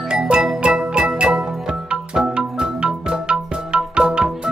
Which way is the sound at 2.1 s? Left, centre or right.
Right.